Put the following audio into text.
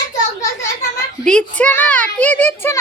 দিচ্ছে না, কি দিচ্ছে না?